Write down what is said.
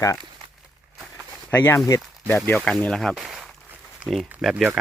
กะ พยายามเฮ็ดแบบเดียวกันนี่แหละครับ นี่แบบเดียวกัน